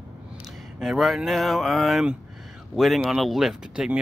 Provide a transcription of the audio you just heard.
And right now I'm waiting on a lift to take me